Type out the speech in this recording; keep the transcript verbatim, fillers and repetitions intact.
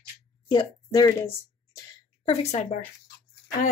Yep, there it is. Perfect sidebar.